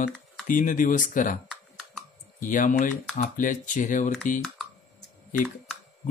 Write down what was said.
3 दिवस करा. यामुळे आपल्या चेहऱ्यावरती एक